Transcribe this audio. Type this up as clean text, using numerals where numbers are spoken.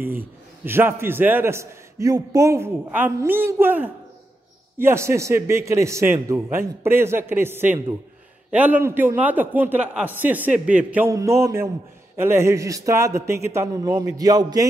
Já fizeram, e o povo, a míngua e a CCB crescendo, a empresa crescendo. Ela não tem nada contra a CCB, porque é um nome, ela é registrada, tem que estar no nome de alguém.